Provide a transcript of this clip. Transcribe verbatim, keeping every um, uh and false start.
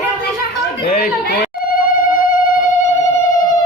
এই।